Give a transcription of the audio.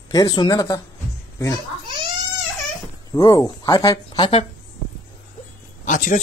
फेरि सुन्दैन त। होइन। High five, high five. छिटो।